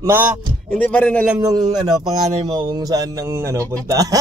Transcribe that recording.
Ma, hindi pa rin alam nung ano, panganay mo kung saan ng ano punta.